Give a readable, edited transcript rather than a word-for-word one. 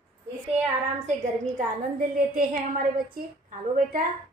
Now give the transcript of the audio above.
इसे आराम से गर्मी का आनंद लेते हैं हमारे बच्चे। खा लो बेटा।